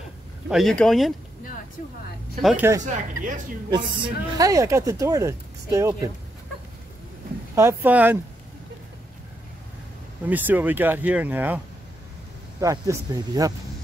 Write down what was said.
Are you going in? No, too hot. Okay. Second. Yes, you want to come in here. Hey, I got the door to stay open. Have fun. Let me see what we got here now. Back this baby up.